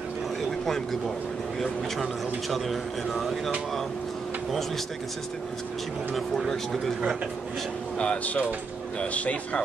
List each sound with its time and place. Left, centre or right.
0.7 s speech: centre
2.5 s speech: centre
6.1 s speech: centre
8.0 s speech: left